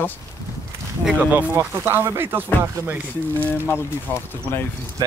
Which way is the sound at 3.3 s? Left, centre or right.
Left.